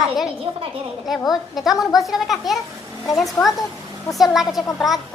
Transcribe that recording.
Ele pediu a sua carteira ainda. Levou, meteu a mão no bolso, tirou minha carteira, 300 conto, um celular que eu tinha comprado.